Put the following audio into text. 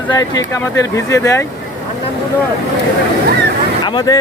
যায় ঠিক আমাদের ভিজিয়ে দেয়। আমাদের।